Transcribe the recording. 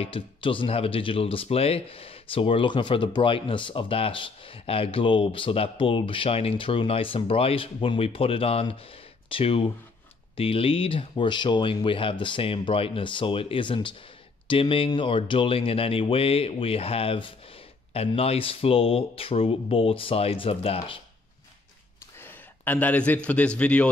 It doesn't have a digital display, so we're looking for the brightness of that globe. So that bulb shining through nice and bright. When we put it on to the lead, we're showing we have the same brightness, so it isn't dimming or dulling in any way. We have a nice flow through both sides of that. And that is it for this video.